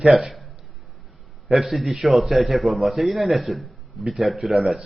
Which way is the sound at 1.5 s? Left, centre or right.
Centre.